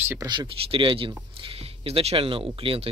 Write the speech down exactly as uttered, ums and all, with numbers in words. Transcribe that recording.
Прошивки четыре один. Изначально у клиента.